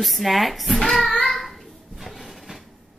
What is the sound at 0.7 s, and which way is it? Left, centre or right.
Child singing, centre.